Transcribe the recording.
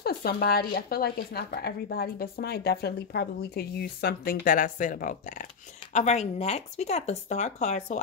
For somebody. I feel like it's not for everybody, but somebody definitely probably could use something that I said about that. All right, next we got the Star card. So